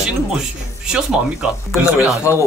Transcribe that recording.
쉬는 뭐 쉬어서 뭐합니까? 끝나고 연습이나 하지. 연습하고.